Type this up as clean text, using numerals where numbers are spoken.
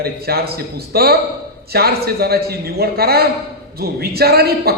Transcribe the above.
अरे 400 पुस्तक, 400 जणांची निवड करा, जो विचाराने.